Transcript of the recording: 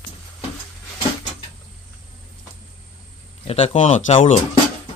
ଏଟା କ'ଣ ଚାଉଳ?